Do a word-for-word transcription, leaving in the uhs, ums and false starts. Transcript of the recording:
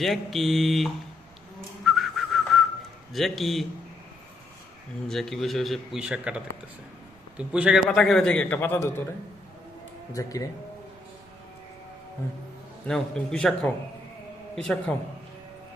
জ্যাকি, জ্যাকি, জ্যাকি বসে বসে পুঁই শাক কাটা দেখতেছে। তুমি পুঁই শাকের পাতা খাবে জ্যাকি? একটা পাতা দো তোরে জ্যাকি রে। হুম, নাও, তুমি পুঁই শাক খাও, পুঁই শাক খাও।